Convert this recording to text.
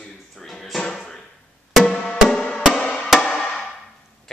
2, 3. Here's stroke 3.